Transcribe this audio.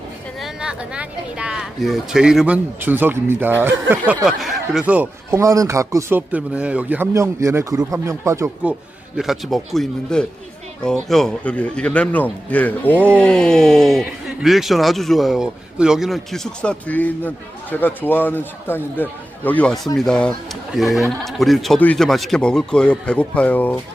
저는 은한입니다. 예, 제 이름은 준석입니다. 그래서 홍하는 갖고 수업 때문에 여기 한 명, 얘네 그룹 한 명 빠졌고, 이제 같이 먹고 있는데, 여기, 이게 램롱. 예, 오, 리액션 아주 좋아요. 또 여기는 기숙사 뒤에 있는 제가 좋아하는 식당인데, 여기 왔습니다. 예, 우리 저도 이제 맛있게 먹을 거예요. 배고파요.